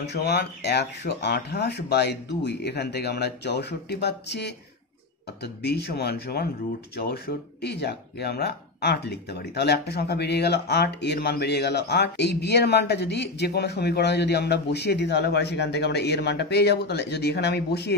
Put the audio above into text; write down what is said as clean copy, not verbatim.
সমান 128 বাই 2, এখান থেকে আমরা 64 পাচ্ছি, অর্থাৎ বি সমান সমান রুট 64, যাকে আমরা 8 লিখতে পারি। তাহলে একটা সংখ্যা বেরিয়ে গেল 8, এর মান বেরিয়ে গেল 8। এই বি এর মানটা যদি যে কোনো সমীকরণে যদি আমরা বসিয়ে দিই তাহলে পরে সেখান থেকে আমরা এর মানটা পেয়ে যাবো। তাহলে যদি এখানে আমি বসিয়ে